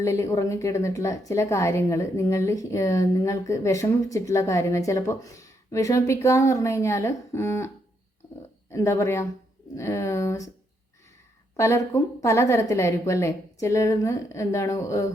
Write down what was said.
ഉറങ്ങിക്കിടന്നിട്ടുള്ള ചില കാര്യങ്ങൾ, നിങ്ങൾക്ക് വിഷമിപ്പിച്ചിട്ടുള്ള കാര്യങ്ങൾ, ചിലപ്പോൾ വിഷമിപ്പിക്കുക എന്ന് പറഞ്ഞു കഴിഞ്ഞാൽ എന്താ പറയുക, പലർക്കും പലതരത്തിലായിരിക്കും അല്ലേ. ചിലരിന്ന് എന്താണ്